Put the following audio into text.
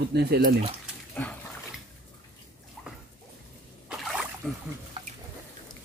Na yun sa ilalim.